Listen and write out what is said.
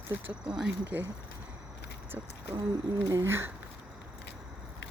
또 조그만 게 조금 있네요.